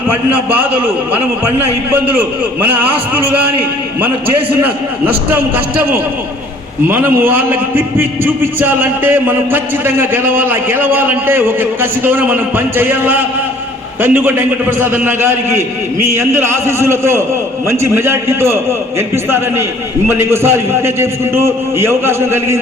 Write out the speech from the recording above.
పడిన బాధలు, మనము పడిన ఇబ్బందులు, మన ఆస్తులు కానీ మనం చేసిన నష్టం కష్టము మనము వాళ్ళకి తిప్పి చూపించాలంటే మనం ఖచ్చితంగా గెలవాలా. గెలవాలంటే ఒక కసితోనే మనం పని చేయాలా. కందికుంట వెంకట ప్రసాద్ అన్న గారికి మీ అందరి ఆశీస్సులతో మంచి మెజార్టీతో గెలిపిస్తారని మిమ్మల్ని ఇంకోసారి విజ్ఞప్తి చేసుకుంటూ ఈ అవకాశం కలిగించి.